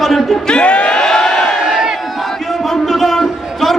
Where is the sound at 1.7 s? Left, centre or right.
Centre.